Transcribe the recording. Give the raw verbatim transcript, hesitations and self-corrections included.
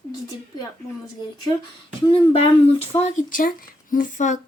gidip yapmamız gerekiyor. Şimdi ben mutfağa gideceğim. Mutfak.